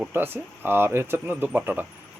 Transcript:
আছে। আর এ হচ্ছে আপনার দোপাট্টাটা।